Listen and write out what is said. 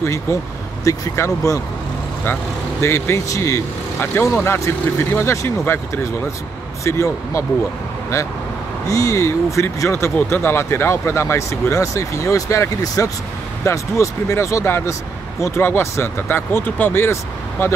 O Rincon tem que ficar no banco, tá? De repente, até o Nonato, se ele preferir, mas acho que ele não vai com três volantes, seria uma boa, né? E o Felipe Jonathan voltando à lateral para dar mais segurança. Enfim, eu espero aquele Santos das duas primeiras rodadas contra o Água Santa, tá? Contra o Palmeiras, uma